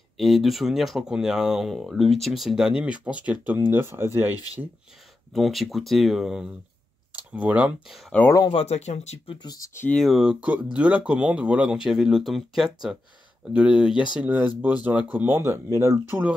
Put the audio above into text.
Et de souvenir, je crois qu'on est le 8e, c'est le dernier, mais je pense qu'il y a le tome 9 à vérifier. Donc écoutez, voilà. Alors là, on va attaquer un petit peu tout ce qui est de la commande. Voilà, donc il y avait le tome 4 de Yasei Boss dans la commande. Mais là, tout le